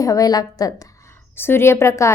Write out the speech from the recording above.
घ्यावे लागतात. सूर्यप्रकाश.